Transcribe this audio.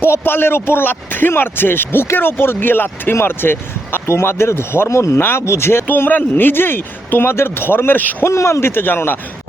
কপালের ওপর লাথি মারছে, বুকের ওপর গিয়ে লাথি মারছে। তোমাদের ধর্ম না বুঝে তোমরা নিজেই তোমাদের ধর্মের সম্মান দিতে জানো না।